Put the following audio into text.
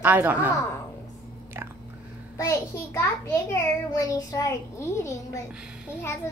I don't know. Yeah. But he got bigger when he started eating, but he hasn't.